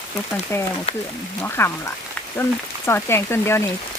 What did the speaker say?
ตกตั้งแต่เมื่อคืนหัวค่ำล่ะ จนสอดแจ้งจนเดี๋ยวนี้